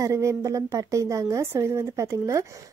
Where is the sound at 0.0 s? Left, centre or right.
Right.